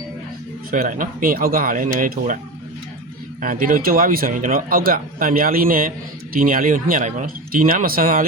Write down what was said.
ဆွဲလိုက်နော်။ပြီးရင်အောက်ကဟာလည်းနည်းနည်းထိုးလိုက်။အဲဒီလိုကျုပ်သွားပြီဆိုရင်ကျွန်တော်အောက်ကသံပြားလေးနဲ့ဒီနေရာလေးကိုညှပ်လိုက်ပါနော်။ဒီနားမှာဆန်ဆာ။